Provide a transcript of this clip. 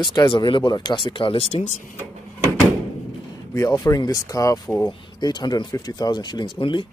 This car is available at Classic Car Listings. We are offering this car for 850,000 shillings only.